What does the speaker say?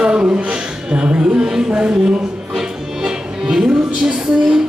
Уж давней намек, бьют часы.